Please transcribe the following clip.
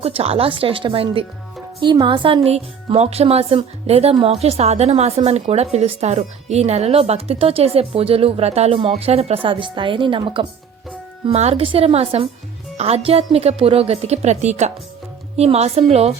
చాలా శ్రేష్టమైనది. ఈ మాసాన్ని మోక్షమాసం లేదా మోక్ష సాధన మాసం అని కూడా పిలుస్తారు. ఈ నెలలో భక్తితో చేసే పూజలు, వ్రతాలు మోక్షాన్ని ప్రసాదిస్తాయని నమ్మకం. మార్గశిర మాసం ఆధ్యాత్మిక పురోగతికి ప్రతీక. ఈ మాసంలో